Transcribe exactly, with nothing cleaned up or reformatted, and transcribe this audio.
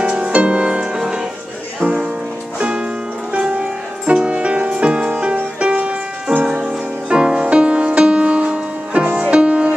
(no speech)